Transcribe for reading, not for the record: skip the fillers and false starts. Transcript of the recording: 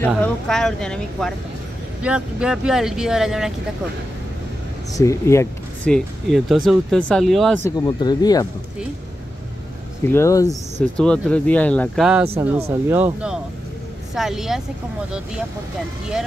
Lo fui a buscar, ordené mi cuarto. Yo vi el video de la Blanquita Coco. Sí, y entonces usted salió hace como 3 días, ¿no? Sí. Y luego se estuvo 3 días en la casa, no salió. No, salí hace como 2 días porque antier.